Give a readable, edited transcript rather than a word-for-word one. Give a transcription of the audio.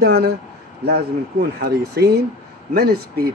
لازم نكون حريصين ما نسقي.